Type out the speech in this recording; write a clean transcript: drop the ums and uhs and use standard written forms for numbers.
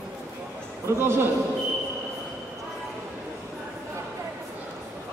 Продолжаем.